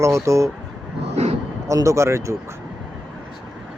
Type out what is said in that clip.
হতো অন্ধকারের যুগ।